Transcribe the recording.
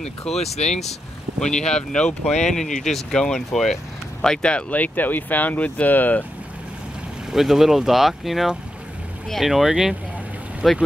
The coolest things when you have no plan and you're just going for it. Like that lake that we found with the little dock, you know? Yeah. In Oregon. Yeah.